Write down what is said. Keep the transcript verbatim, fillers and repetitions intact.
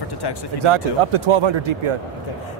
To text if you need to. Exactly, up to twelve hundred D P I. Okay.